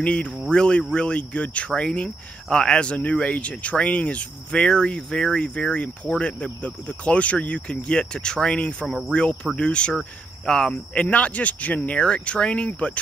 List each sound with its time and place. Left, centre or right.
0.0 s speech: left
9.9 s speech: centre
10.7 s speech: left
12.0 s speech: centre